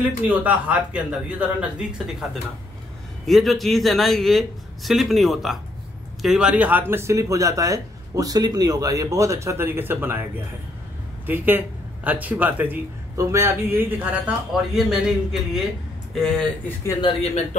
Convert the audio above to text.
Slip नहीं होता हाथ के अंदर। ये ज़रा नज़दीक से दिखा देना, ये जो चीज़ है ना ये स्लिप नहीं होता। कई बार ये हाथ में स्लिप हो जाता है, वो स्लिप नहीं होगा। ये बहुत अच्छा तरीके से बनाया गया है, ठीक है, अच्छी बात है जी। तो मैं अभी यही दिखा रहा था। और ये मैंने इनके लिए इसके अंदर ये मैं।